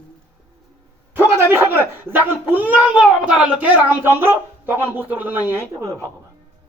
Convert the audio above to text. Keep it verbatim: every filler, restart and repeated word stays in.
ঠোকাতে বিশ্বাস করে যখন পূর্ণাঙ্গ অবতার লোকে রামচন্দ্র, তখন বুঝতে পারলেন না এই তো ভগবান।